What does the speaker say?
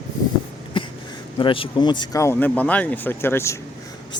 До речі, кому цікаво, не банальні всякі речі.